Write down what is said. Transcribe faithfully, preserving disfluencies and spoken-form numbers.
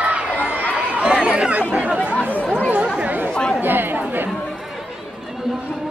Yeah.